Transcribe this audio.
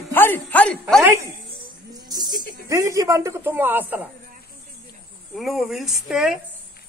హరి హరి హరి. దీనికి బందుకు తుమ్మ ఆసరా. నువ్వు పిలిస్తే.